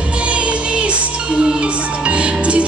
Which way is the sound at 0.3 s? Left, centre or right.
Right.